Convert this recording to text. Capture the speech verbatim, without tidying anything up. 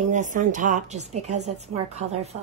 This on top just because it's more colorful.